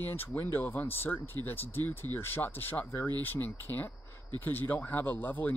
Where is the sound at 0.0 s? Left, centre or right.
Left.